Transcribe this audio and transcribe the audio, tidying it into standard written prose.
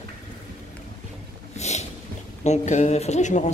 Donc, faudrait que je me renseigne.